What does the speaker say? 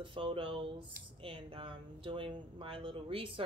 The photos and doing my little research.